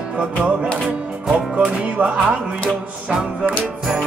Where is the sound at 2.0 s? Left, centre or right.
Right.